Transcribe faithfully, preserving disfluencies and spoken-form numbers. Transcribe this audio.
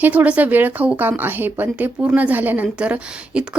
हे थोडंसं वेळखाऊ काम आहे, पण ते पूर्ण झाल्यानंतर इतकं.